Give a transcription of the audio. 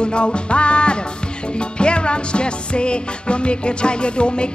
Out bad. The parents just say, you make your child, you don't make.